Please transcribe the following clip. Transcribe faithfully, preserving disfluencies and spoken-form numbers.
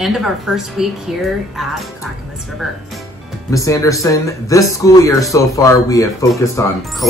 End of our first week here at Clackamas River. Miss Anderson, this school year so far we have focused on